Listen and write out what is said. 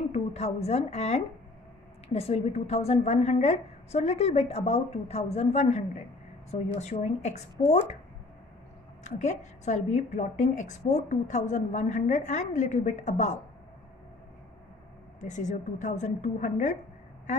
2000 and this will be 2100. So little bit above 2100. So you are showing export. Okay, so I'll be plotting export 2100 and little bit above. This is your 2200.